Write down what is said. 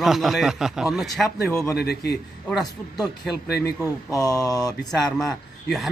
रङ्गले नछ्याप्ने हो भनेदेखि एउटा शुद्ध खेल प्रेमीको विचारमा यो।